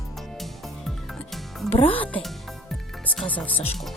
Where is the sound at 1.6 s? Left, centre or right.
Left.